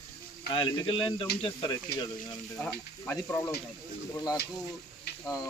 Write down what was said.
ఆ electrical line down చేస్తారు SC గారు. అది ప్రాబ్లం కాదు. ఇప్పుడు నాకు.